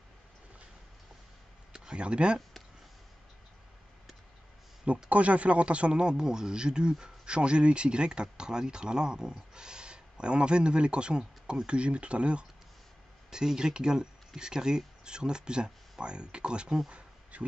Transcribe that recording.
Regardez bien. Donc quand j'avais fait la rotation 90, bon, j'ai dû changer le XY, tralali, tralala, bon. Ouais, on avait une nouvelle équation, comme que j'ai mis tout à l'heure. C'est y égale x carré sur 9 plus 1, ouais, qui correspond, si vous voulez,